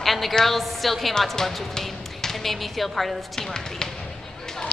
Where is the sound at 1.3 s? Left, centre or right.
Centre.